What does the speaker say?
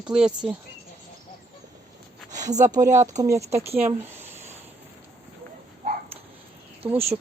Теплиці за порядком як таким. Тому що